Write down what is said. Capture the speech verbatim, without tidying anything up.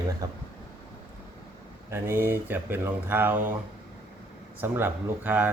นะครับ อันนี้จะเป็นรองเท้า สำหรับลูกค้า